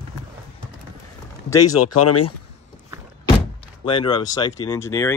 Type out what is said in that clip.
Diesel economy, Land Rover safety and engineering.